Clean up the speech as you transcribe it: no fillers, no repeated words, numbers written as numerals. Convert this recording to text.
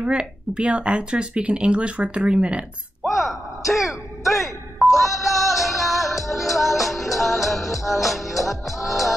Favorite BL actor speaking English for 3 minutes. 1, 2, 3.